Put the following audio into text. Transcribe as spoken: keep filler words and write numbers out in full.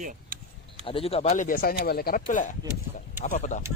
Ada juga bale biasanya bale karappe lah. Iya. Apa apa tahu?